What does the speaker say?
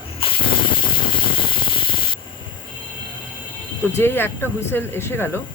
তো যেই একটা হুইসেল এসে গেল,